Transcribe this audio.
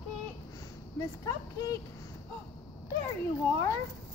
Cupcake, Miss Cupcake, oh, there you are.